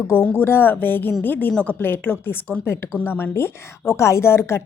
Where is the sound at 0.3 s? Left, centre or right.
Left.